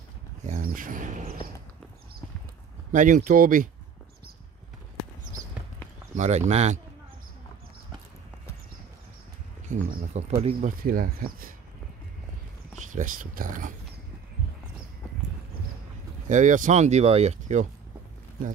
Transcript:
Jánosom. Megyünk, Tóbi. Maradj már. Kint vannak a palikbacillák, hát stresszt utálom. Ja, a Szandival jött, jó.